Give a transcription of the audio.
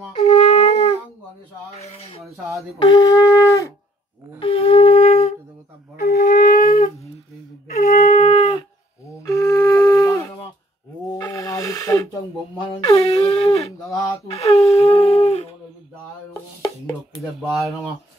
ওম গণেশায় নমঃ গণেশাদি ওম দেবতাভ্য নমঃ। ওম হ্রিং ক্লিং দুর্গা ওম নমঃ। ওম আদিত্যং ব্রহ্মানন্দং দদাতু। ওম বিদ্যায় নমঃ। শ্রী লক্ষ্মীদেবায় নমঃ।